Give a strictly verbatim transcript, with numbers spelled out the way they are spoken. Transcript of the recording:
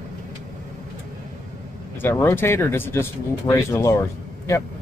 Does that rotate or does it just raise or lower? Yep.